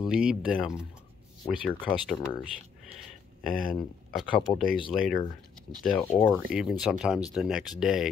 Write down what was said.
Leave them with your customers, and a couple days later, or even sometimes the next day,